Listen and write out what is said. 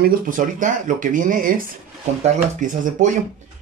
Amigos, pues ahorita lo que viene es contar las piezas de pollo.